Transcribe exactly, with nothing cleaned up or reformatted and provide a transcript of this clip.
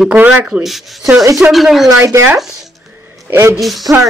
Correctly. So it's something like that. Uh, this part.